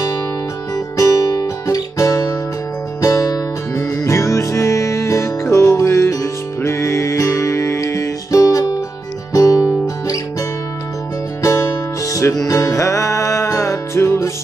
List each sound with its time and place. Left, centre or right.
0.7 s guitar: left
3.0 s music: left
11.4 s music: left